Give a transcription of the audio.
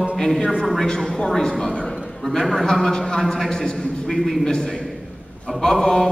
And hear from Rachel Corrie's mother. Remember how much context is completely missing. Above all,